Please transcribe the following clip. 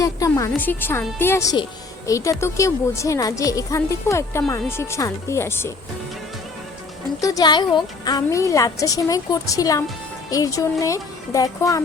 একটা মানসিক শান্তি আসে, এইটা তো কেউ বোঝে না যে এখান থেকেও একটা মানসিক শান্তি আসে। তো যাই হোক, আমি লাচ্চা সেমাই করছিলাম, এর জন্যে দেখো।